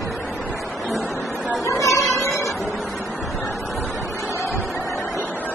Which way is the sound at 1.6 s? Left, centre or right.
Left.